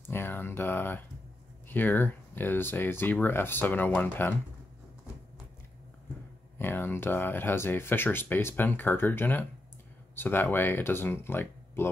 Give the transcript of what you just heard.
And here is a Zebra F701 pen. And it has a Fisher Space Pen cartridge in it, so that way it doesn't like blow